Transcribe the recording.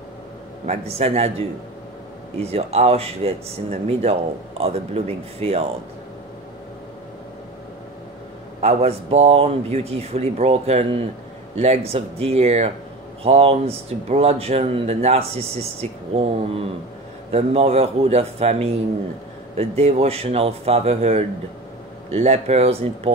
My Xanadu is your Auschwitz in the middle of the blooming field. I was born beautifully broken, legs of deer, horns to bludgeon the narcissistic womb, the motherhood of famine, the devotional fatherhood, lepers in